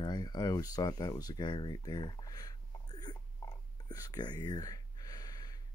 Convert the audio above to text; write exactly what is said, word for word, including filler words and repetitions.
I, I always thought that was the guy right there. This guy here.